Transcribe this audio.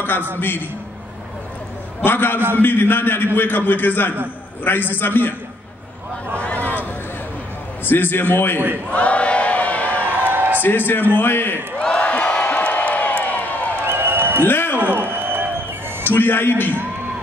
Mwaka 2000. Mwaka 2000 nani alimweka mwekezaji? Rais Samia. CCM oye! CCM oye! Leo tuliahidi.